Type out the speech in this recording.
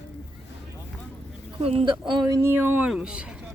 Kumda oynuyormuş.